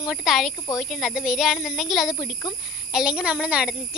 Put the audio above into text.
അങ്ങോട്ട് താഴേക്ക് പോയിട്ടുണ്ട്. അത് വരികയാണെന്നുണ്ടെങ്കിൽ അത് പിടിക്കും, അല്ലെങ്കിൽ നമ്മൾ നടന്നിട്ട്.